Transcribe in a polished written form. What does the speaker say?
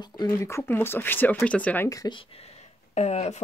Irgendwie gucken muss, ob ich das hier reinkriege. Von